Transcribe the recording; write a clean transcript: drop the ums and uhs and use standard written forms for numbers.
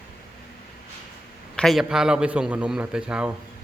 ใครจะพาเราไปส่งขนมล่ะแต่เช้า